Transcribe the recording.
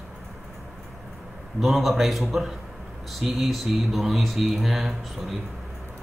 दोनों का प्राइस ऊपर, CE CE दोनों ही CE हैं, सॉरी।